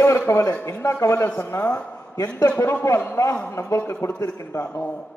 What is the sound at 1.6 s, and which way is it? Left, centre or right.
Speech, left.